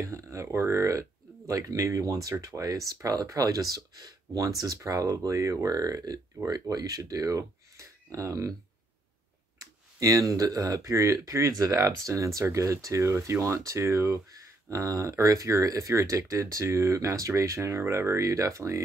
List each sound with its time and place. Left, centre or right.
0.0 s speech: right
9.6 s speech: right